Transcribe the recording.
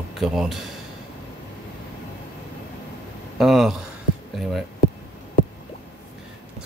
God. Oh, anyway.